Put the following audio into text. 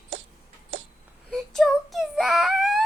Çok güzel.